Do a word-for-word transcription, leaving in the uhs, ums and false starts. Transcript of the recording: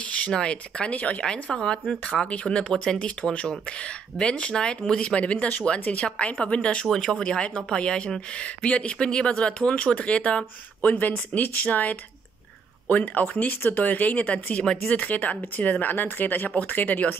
Schneit, kann ich euch eins verraten, trage ich hundertprozentig Turnschuhe. Wenn schneit, muss ich meine Winterschuhe anziehen. Ich habe ein paar Winterschuhe und ich hoffe, die halten noch ein paar Jährchen. Wie gesagt, ich bin lieber so der Turnschuhtreter und wenn es nicht schneit und auch nicht so doll regnet, dann ziehe ich immer diese Treter an, beziehungsweise meine anderen Treter. Ich habe auch Treter, die aus